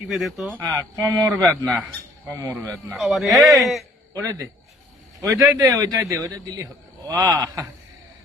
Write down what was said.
টিপে দে তো। হ্যাঁ, কোমর বেদনা, কোমর বেদনা। বাবারে। এই, ওরে দে, ওইটাই দে, ওইটাই দে, ওইটাই দিলেই হবে। বাহ।